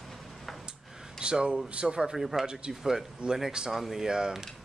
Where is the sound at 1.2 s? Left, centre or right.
Right.